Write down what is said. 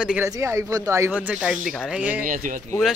दिखना चाहिए आईफोन, तो आईफोन से टाइम दिखा रहा है ये। नहीं, ऐसी बात नहीं। पूरा।